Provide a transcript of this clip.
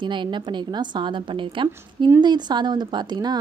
என்ன பண்ணியிருக்கேன்னா சாதம் பண்ணியிருக்கேன். இந்த இது சாதம் வந்து பார்த்திங்கன்னா.